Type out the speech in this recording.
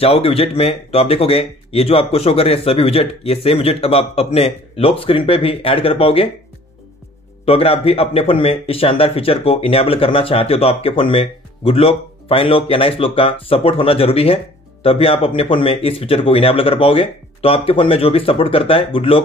जाओगे विजेट में तो आप देखोगे ये जो आपको शो कर रहे हैं सभी विजेट, ये सेम विजेट अब आप अपने लॉक स्क्रीन पे भी ऐड कर पाओगे। तो अगर आप भी अपने फोन में इस शानदार फीचर को इनेबल करना चाहते हो तो आपके फोन में good lock, fine lock या नाइस लॉक का सपोर्ट होना जरूरी है, तभी आप अपने फोन में इस फीचर को इनेबल कर पाओगे। तो आपके फोन में जो भी सपोर्ट करता है गुड लॉक।